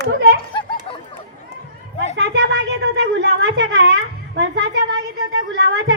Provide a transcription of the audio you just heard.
तू घे. पळसाच्या बागेत होत्या गुलाबाच्या कळ्या, पळसाच्या बागेत होत्या गुलाबाच्या.